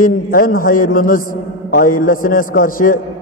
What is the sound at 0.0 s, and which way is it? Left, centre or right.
A man's voice, left.